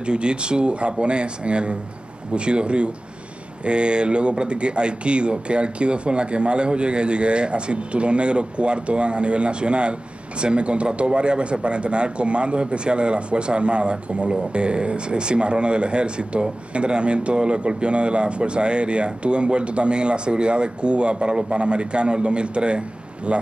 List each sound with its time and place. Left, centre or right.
0.0 s a man's voice: right